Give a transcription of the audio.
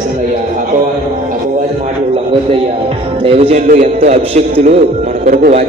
అయ్యా. అపవాది మాటలు లొంగొద్దయ్యా. దైవజనులు ఎంతో అభిషక్తులు మన కొరకు.